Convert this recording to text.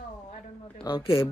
Okay.